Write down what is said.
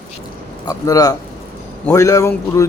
আপনারা মহিলা এবং পুরুষ।